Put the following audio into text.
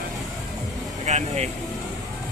Vil gerne have.